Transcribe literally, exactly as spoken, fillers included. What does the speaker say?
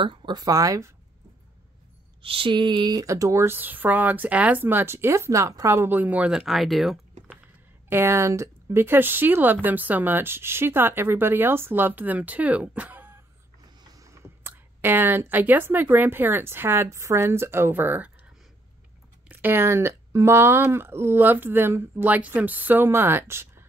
Or five. She adores frogs as much, if not probably more than I do. And because she loved them so much, she thought everybody else loved them too. And I guess my grandparents had friends over, and Mom loved them, liked them so much.